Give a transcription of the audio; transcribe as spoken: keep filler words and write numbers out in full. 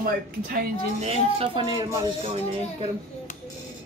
My containers in there. Stuff I need, I might just go in there, get them.